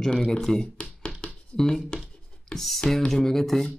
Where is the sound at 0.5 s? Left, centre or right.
Centre.